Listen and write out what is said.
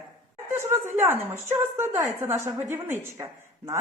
Давайте ж розглянемо, з чого складається наша годівничка.